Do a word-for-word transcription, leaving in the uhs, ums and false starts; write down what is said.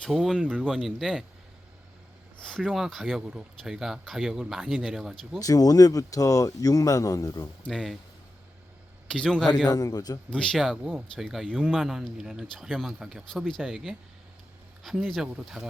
좋은 물건인데 훌륭한 가격으로 저희가 가격을 많이 내려가지고 지금 오늘부터 육만 원으로 네, 기존 가격 할인하는 거죠? 무시하고 저희가 육만 원이라는 저렴한 가격, 소비자에게 합리적으로 다가.